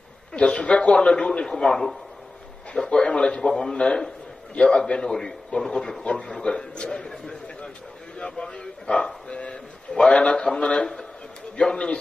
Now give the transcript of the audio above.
Te su fekkoon ne du nit ku maandu, daf ko emale ci boppam ne yow ak benn waliyu, kon du ko tudd, kon du tudd kële. Waaw, waaye nag xam na ne jox nañu.